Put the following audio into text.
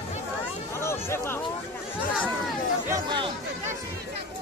Alo, șefa! Șefa!